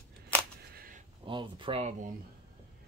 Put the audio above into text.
All of the problem.